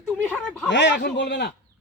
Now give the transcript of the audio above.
তুমি হারে ভালো। এই এখন বলবে না।